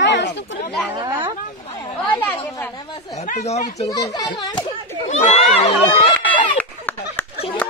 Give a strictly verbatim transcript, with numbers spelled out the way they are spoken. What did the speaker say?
घर पे जाओ चलो तो।